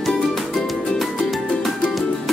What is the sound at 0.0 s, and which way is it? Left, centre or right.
Music, centre.